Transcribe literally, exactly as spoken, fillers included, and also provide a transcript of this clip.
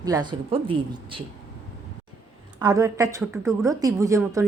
গ্লাসের উপর দিয়ে দিচ্ছি। আরও একটা ছোটো টুকরো ত্রিভুজের মতন।